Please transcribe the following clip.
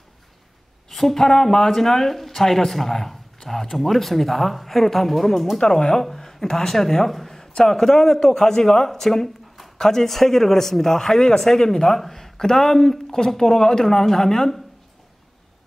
Supramarginal gyrus로 가요. 자, 좀 어렵습니다. 회로 다 모르면 못 따라와요. 다 하셔야 돼요. 자, 그 다음에 또 가지가 지금 가지 3개를 그렸습니다. 하이웨이가 3개입니다. 그 다음 고속도로가 어디로 나느냐 하면